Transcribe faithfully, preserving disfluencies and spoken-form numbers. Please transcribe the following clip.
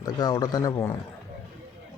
അതൊക്കെ അവിടെ തന്നെ പോകണം.